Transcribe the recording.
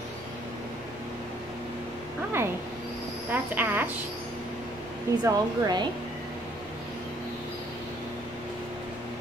Hi, that's Ash. He's all gray.